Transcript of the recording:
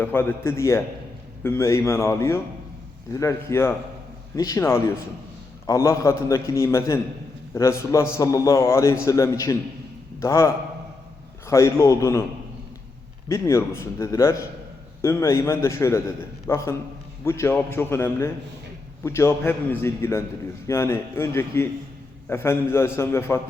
Vefat etti diye Ümmü Eymen ağlıyor. Dediler ki ya niçin ağlıyorsun? Allah katındaki nimetin Resulullah sallallahu aleyhi ve sellem için daha hayırlı olduğunu bilmiyor musun dediler. Ümmü Eymen de şöyle dedi. Bakın bu cevap çok önemli. Bu cevap hepimizi ilgilendiriyor. Yani önceki Efendimiz Aleyhisselam vefatından